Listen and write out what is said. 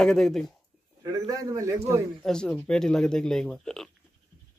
आगे देख, देख। सड़क दे तो मैं ले गो ही। ऐसे पेटी लगे देख ले एक बार।